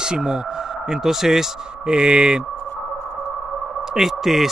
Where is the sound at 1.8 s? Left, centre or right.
Right.